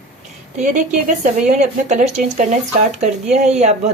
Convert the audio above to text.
तो ये देखिएगा, सेवइयों ने अपना कलर चेंज करना स्टार्ट कर दिया है। ये आप बहुत